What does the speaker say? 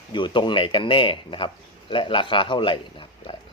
อยู่ตรงไหนกันแน่นะครับ และราคาเท่าไหร่นะครับ